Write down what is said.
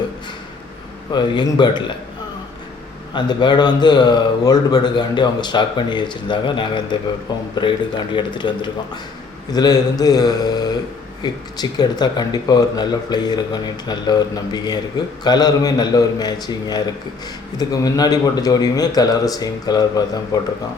Young பேர்டில் அந்த பேர்டை வந்து old பேர்டுக்காண்டி அவங்க ஸ்டாக் பண்ணி வச்சுருந்தாங்க. நாங்கள் இந்த இப்போ ப்ரைடுக்காண்டி எடுத்துகிட்டு வந்திருக்கோம். இதில் இருந்து சிக்கு எடுத்தால் கண்டிப்பாக ஒரு நல்ல ஃப்ளை இருக்கும்னுட்டு நல்ல ஒரு நம்பிக்கையும் இருக்குது. கலருமே நல்ல ஒரு மேட்சிங்காக இருக்குது. இதுக்கு முன்னாடி போட்ட ஜோடியுமே colour same colour பார்த்து தான் போட்டிருக்கோம்.